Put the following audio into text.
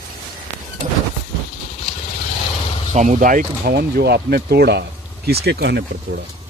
सामुदायिक भवन जो आपने तोड़ा, किसके कहने पर तोड़ा?